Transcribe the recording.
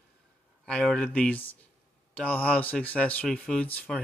I ordered these Dollhouse accessory foods for